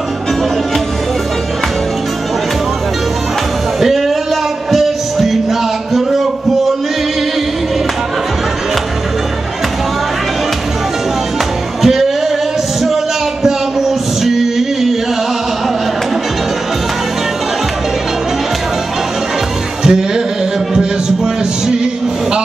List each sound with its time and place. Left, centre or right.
4.7 s music: centre
11.8 s music: centre
12.8 s a sound: centre
19.8 s music: centre